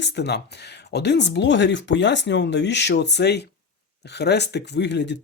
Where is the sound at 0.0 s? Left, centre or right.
Left.